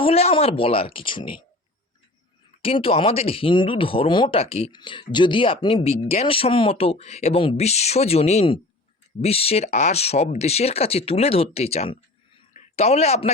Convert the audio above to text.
তাহলে আমার বলার কিছু নেই। কিন্তু আমাদের হিন্দু ধর্মটাকে যদি আপনি বিজ্ঞানসম্মত এবং বিশ্বজনীন, বিশ্বের আর সব দেশের কাছে তুলে ধরতে চান, তাহলে আপনাকে।